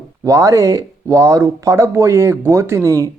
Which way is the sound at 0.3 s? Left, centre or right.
Right.